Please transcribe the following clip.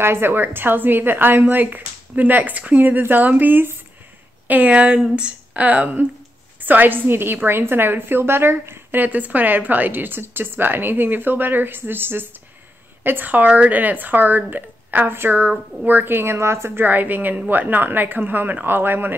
Guys at work tells me that I'm like the next queen of the zombies, and so I just need to eat brains and I would feel better. And at this point I would probably do just about anything to feel better, because it's hard, and it's hard after working and lots of driving and whatnot, and I come home and all I want to